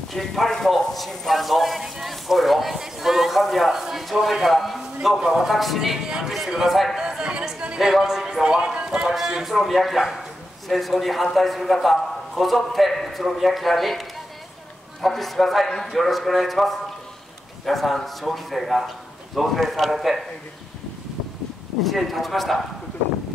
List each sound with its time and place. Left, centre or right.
0.1 s speech: centre
21.8 s speech: centre